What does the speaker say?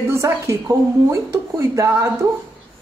Dedos aqui, com muito cuidado.